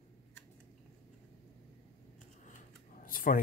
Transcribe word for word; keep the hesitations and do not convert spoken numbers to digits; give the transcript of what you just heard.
It's funny.